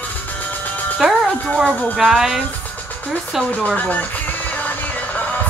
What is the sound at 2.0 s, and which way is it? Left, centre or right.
Speech, centre.